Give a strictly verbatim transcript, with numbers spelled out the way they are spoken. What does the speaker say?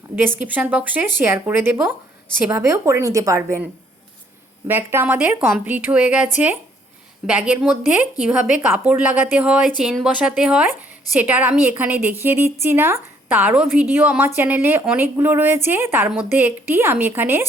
Description বক্সে share করে দেব, সেভাবেও করে নিতে পারবেন। ব্যাগটা আমাদের কমপ্লিট হয়ে গেছে। ব্যাগের মধ্যে কিভাবে কাপড় লাগাতে হয়, চেন বসাতে হয়, সেটার আমি এখানে দেখিয়ে দিচ্ছি না, তারও ভিডিও আমার চ্যানেলে অনেকগুলো রয়েছে, তার মধ্যে একটি আমি এখানে।